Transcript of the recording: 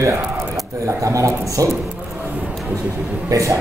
Delante de la cámara tú solo. Pese a